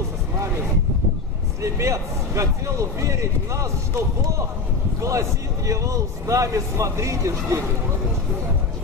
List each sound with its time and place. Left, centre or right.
1.6 s a man's voice: right
5.0 s a man's voice: right